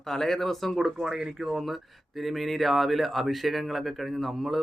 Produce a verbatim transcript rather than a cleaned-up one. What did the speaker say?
തലേ ദിവസം കൊടുക്കുവാണെങ്കിൽ എനിക്ക് തോന്നുന്നു തിരുമേനി രാവിലെ അഭിഷേകങ്ങളൊക്കെ കഴിഞ്ഞ് നമ്മൾ.